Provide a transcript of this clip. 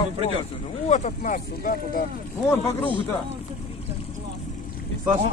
Придется. Вот от нас сюда, туда. Вон по кругу, да. Саша.